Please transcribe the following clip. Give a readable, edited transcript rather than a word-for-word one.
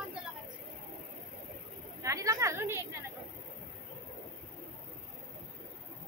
हाँडी लगाइहाल्नु नि एकजनाको।